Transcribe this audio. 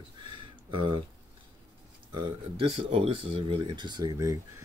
This is a really interesting thing.